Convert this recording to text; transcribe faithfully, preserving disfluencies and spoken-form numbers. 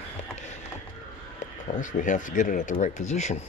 Of course, we have to get it at the right position.